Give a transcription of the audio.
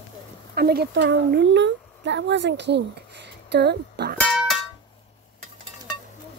I'm gonna get thrown. No, that wasn't king. Duh.